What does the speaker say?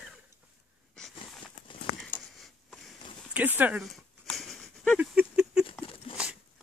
Let's get started.